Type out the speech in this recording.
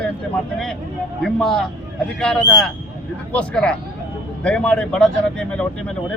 ಅಂತ ಮಾಡ್ತೀನಿ. ನಿಮ್ಮ ಅಧಿಕಾರದ ಇದಕ್ಕೋಸ್ಕರ ದಯಮಾಡಿ ಬಡ ಜನತೆಯ ಮೇಲೆ ಹೊಟ್ಟೆ ಮೇಲೆ ಹೊಡೆ.